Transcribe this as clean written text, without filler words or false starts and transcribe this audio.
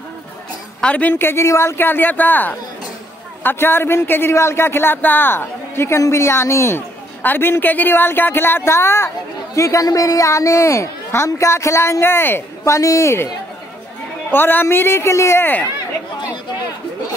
अरविंद केजरीवाल क्या दिया था? अच्छा, अरविंद केजरीवाल क्या खिलाता? चिकन बिरयानी। अरविंद केजरीवाल क्या खिलाता? चिकन बिरयानी। हम क्या खिलाएंगे? पनीर। और अमीरी के लिए।